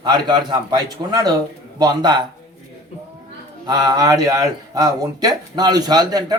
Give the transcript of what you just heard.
ఆడికాడు సంపాదించుకున్నాడు బొంద. ఆడి ఉంటే 4 సార్లు తింటాడు.